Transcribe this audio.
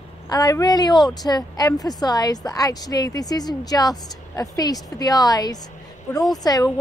And I really ought to emphasise that actually this isn't just a feast for the eyes, but also a